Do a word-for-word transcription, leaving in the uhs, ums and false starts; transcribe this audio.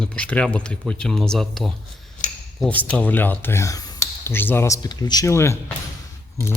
Не пошкрябати і потім назад то повставляти. Тож зараз підключили.